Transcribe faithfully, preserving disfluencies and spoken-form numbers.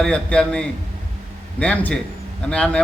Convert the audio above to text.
અત્યારની નેમ છે અને આ નેમ.